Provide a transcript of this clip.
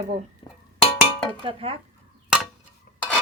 নেবো। দুধটা থাক।